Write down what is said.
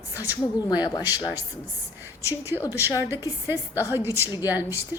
Saçma bulmaya başlarsınız. Çünkü o dışarıdaki ses daha güçlü gelmiştir.